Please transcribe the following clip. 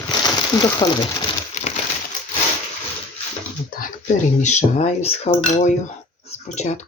До халви. Так, перемішаю з халвою спочатку.